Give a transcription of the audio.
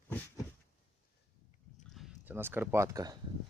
Це у нас Карпатка.